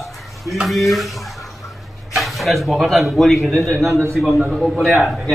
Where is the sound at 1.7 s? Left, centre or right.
Centre.